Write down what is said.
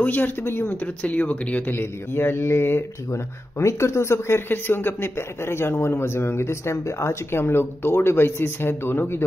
तो यार तो लियो मित्रों से लियो बकरियों ते ले लियो ये ले, ठीक हो ना। उम्मीद करता हूँ सब खैर खैर से होंगे, अपने प्यारे प्यारे जानवर मजे में होंगे। तो इस टाइम पे आ चुके हैं हम लोग, दो डिवाइसेस हैं, दोनों की।